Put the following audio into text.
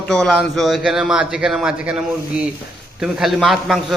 কতগুলো আনছো, এখানে মাছ, এখানে মাছ, এখানে মুরগি, তুমি খালি মাছ মাংস।